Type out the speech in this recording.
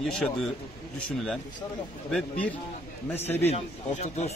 Yaşadığı düşünülen ve bir mezhebin Ortodoks.